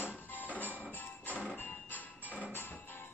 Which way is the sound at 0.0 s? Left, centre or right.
Left.